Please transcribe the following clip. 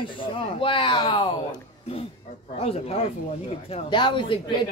Wow. That was a powerful one, you could tell. That was a good